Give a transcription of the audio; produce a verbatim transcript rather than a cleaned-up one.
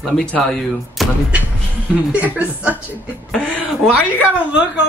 Let me tell you, let me... You're such an idiot. Why you gotta look over?